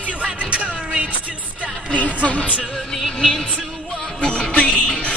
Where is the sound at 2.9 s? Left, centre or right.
Centre.